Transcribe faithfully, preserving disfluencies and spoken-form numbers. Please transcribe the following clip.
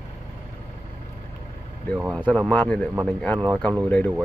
Điều hòa rất là mát, như màn hình Android cam lùi đầy đủ.